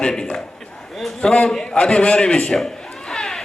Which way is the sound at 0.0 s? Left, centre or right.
Centre.